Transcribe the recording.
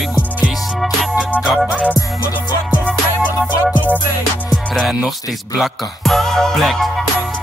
Big Casey, get de kappa. Motherfucker, motherfucker. Rij nog steeds blakken. Black.